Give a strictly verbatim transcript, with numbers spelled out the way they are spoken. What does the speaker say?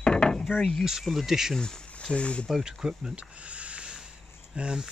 A very useful addition to the boat equipment. Um,